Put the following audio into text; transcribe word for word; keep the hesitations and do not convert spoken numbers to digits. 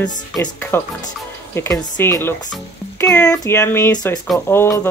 Is cooked. You can see it looks good, yummy. So it's got all the